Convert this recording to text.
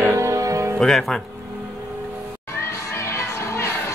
Okay, fine.